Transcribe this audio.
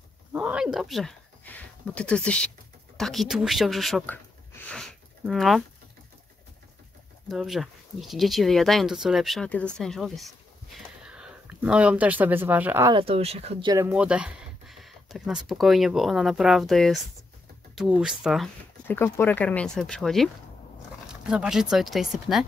No i dobrze. Bo ty to jesteś taki tłuściok, że szok. No. Dobrze. Niech ci dzieci wyjadają to, co lepsze, a ty dostaniesz owies. No ją też sobie zważę, ale to już jak oddzielę młode. Tak na spokojnie, bo ona naprawdę jest tłusta. Tylko w porę karmienia sobie przychodzi. Zobaczyć, co jej tutaj sypnę.